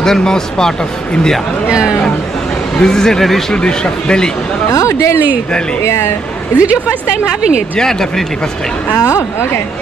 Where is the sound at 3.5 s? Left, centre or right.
Centre.